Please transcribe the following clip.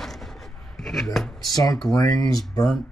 Sunk rings, burnt